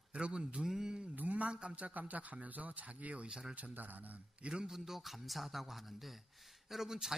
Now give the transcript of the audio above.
여러분, 눈만 깜짝깜짝 하면서 자기의 의사를 전달하는 이런 분도 감사하다고 하는데, 여러분.